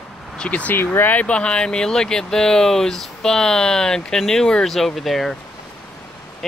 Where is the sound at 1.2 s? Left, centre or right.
Left; by 5.3 s centre.